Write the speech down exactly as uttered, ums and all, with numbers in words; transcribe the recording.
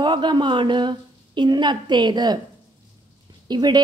ലോകമാണ് ഇന്നത്തേത്. ഇവിടെ.